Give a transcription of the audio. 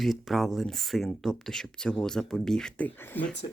Відправлен син, тобто, щоб цього запобігти. Ми це.